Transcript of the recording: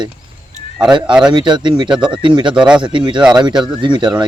2.5 metre, 3 metre, 3 metre ধরা আছে, 3 metre, 2.5 metre, 2 metre.